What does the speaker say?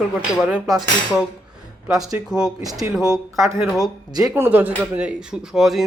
করতে পারবেন। প্লাস্টিক হোক, স্টিল হোক, কাঠের হোক, যে কোনো দরজাতে আপনি সহজে।